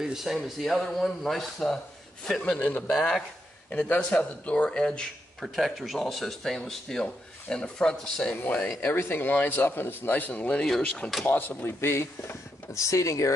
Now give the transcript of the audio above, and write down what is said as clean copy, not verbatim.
The same as the other one. Nice fitment in the back, and it does have the door edge protectors also, stainless steel, and the front the same way. Everything lines up and it's nice and linear as can possibly be. The seating area.